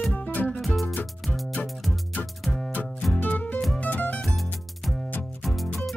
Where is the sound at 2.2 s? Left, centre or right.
Centre.